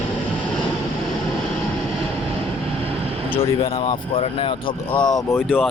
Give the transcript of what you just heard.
জরিমানা মাফ করেন নাই অথবা অবৈধ।